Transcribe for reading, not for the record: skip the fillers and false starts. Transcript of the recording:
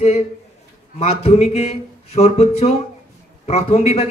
মাধ্যমিকে সর্বোচ্চ প্রথম বিভাগে।